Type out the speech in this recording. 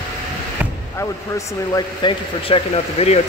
I would personally like to thank you for checking out the video.